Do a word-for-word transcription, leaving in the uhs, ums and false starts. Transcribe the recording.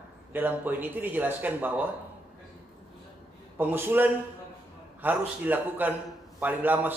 Dalam poin itu dijelaskan bahwa pengusulan harus dilakukan paling lama.